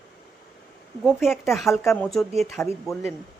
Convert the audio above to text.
গোঁফে একটা হালকা মোচড় দিয়ে থাবিত বললেন,